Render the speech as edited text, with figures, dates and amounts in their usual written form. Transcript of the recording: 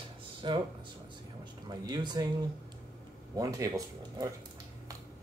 So, let's see, how much am I using? 1 tablespoon, okay.